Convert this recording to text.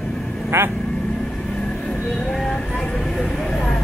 Hả?